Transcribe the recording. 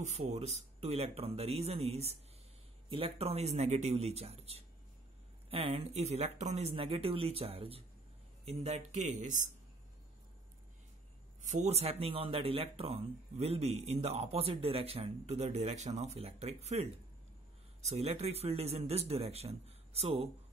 Force to electron. The reason is electron is negatively charged, and if electron is negatively charged, in that case force happening on that electron will be in the opposite direction to the direction of electric field. So electric field is in this direction, so